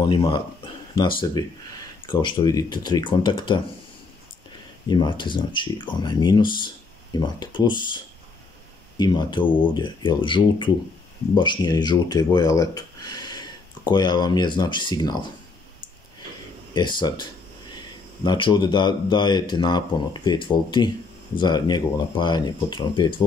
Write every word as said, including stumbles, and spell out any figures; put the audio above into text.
On ima na sebi, kao što vidite, tri kontakta. Imate, znači, onaj minus, imate plus, imate ovu ovdje, jel, žutu, baš nije ni žute boje, ali eto, koja vam je, znači, signal. E sad, znači, ovdje da, dajete napon od pet volti, za njegovo napajanje je potrebno pet.